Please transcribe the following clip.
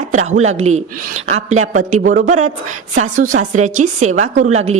राहू लागली. आपल्या पतीबरोबरच सासू सासऱ्याची सेवा करू लागली.